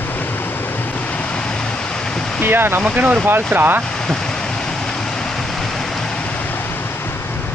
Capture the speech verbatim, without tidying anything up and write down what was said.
குட்டியா நமக்குன்னு ஒரு ஃபால்ஸ்ரா.